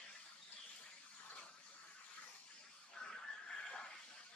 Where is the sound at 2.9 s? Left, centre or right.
Left.